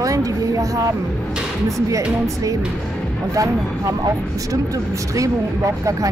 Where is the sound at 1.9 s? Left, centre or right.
Right.